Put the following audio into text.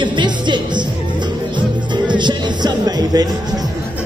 You've missed it. Shelley's sunbathing.